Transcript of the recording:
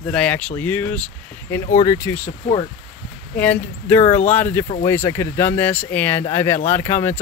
that I actually use in order to support. And there are a lot of different ways I could have done this, and I've had a lot of comments.